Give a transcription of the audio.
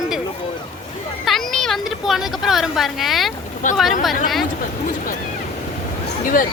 தண்ணி வந்துட்டு போனதுக்கு அப்புறம் வரும் பாருங்க. இப்போ வரும் பாருங்க.